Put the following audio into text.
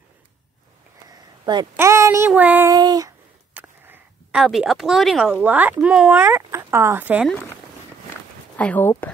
But anyway, I'll be uploading a lot more often, I hope.